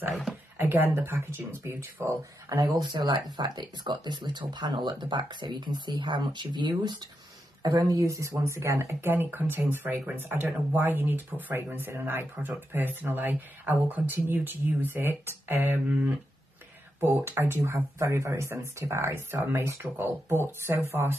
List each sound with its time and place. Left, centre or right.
0.6 s speech: right
2.9 s speech: right
7.6 s speech: right
17.0 s speech: right